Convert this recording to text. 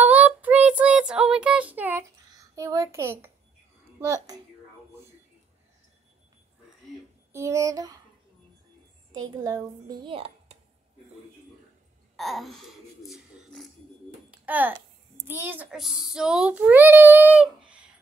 Up bracelets. Oh my gosh, they're actually working. Look. Even they glow me up. These are so pretty.